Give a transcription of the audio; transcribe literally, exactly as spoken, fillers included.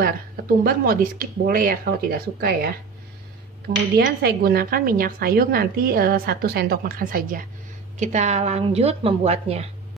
Ketumbar mau di skip boleh ya kalau tidak suka ya. Kemudian saya gunakan minyak sayur nanti eh, satu sendok makan saja. Kita lanjut membuatnya.